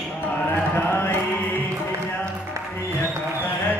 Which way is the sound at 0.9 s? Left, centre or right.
Left.